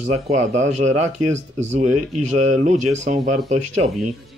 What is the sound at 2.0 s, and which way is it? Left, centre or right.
Speech, right.